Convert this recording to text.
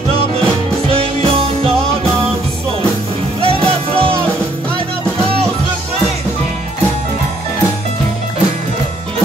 Nothing, save your doggone soul. Play that song, ein Applaus, Refrain.